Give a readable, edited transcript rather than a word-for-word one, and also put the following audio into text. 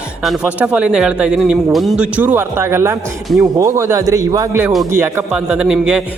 ನಾನು first of ಆಲಿಂದ ಹೇಳ್ತಾ ಇದ್ದೀನಿ, ನಿಮ್ಗೆ ಒಂದು ಚೂರು ಅರ್ಥ ಆಗಲ್ಲ. ನೀವು ಹೋಗೋದಾದರೆ ಇವಾಗಲೇ ಹೋಗಿ. ಯಾಕಪ್ಪ ಅಂತಂದರೆ ನಿಮಗೆ.